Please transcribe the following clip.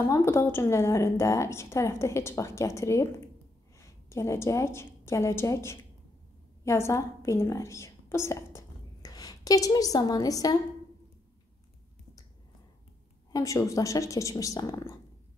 Zaman budaq cümlələrində iki tərəfdə heç vaxt gətirib gələcək, gələcək yaza bilmərik. Bu səhvdir. Keçmiş zaman isə həmişə uzlaşır keçmiş zamanla.